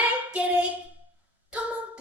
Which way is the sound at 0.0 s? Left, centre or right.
Right.